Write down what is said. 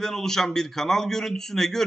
Oluşan bir kanal görüntüsüne göre.